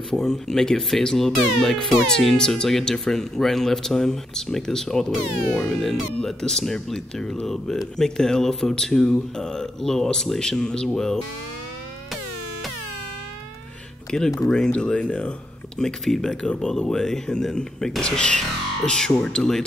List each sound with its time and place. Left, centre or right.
0.1 s speech: centre
14.1 s speech: centre
15.8 s speech: centre